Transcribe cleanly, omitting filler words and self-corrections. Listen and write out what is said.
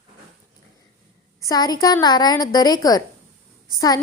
सारिका नारायण दरेकर, स्थानिक.